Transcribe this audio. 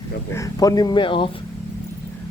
ครับผม พ่อนิ่มแม่ออฟ